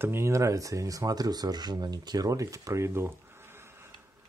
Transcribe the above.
Это мне не нравится, я не смотрю совершенно никакие ролики про еду.